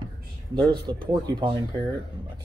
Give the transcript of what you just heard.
There's the porcupine parrot.